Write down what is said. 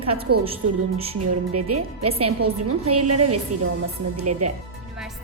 Katkı oluşturduğunu düşünüyorum dedi ve sempozyumun hayırlara vesile olmasını diledi.